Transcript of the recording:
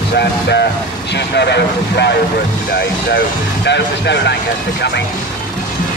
And she's not able to fly over us today. So no, there's no Lancaster coming.